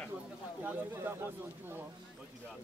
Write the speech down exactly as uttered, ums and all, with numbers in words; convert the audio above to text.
Kò ní jábọ́ ní ojú wọn.